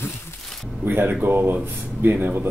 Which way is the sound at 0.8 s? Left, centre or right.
Right.